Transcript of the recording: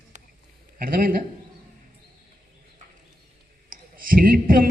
అర్థమైందా? శిల్పం.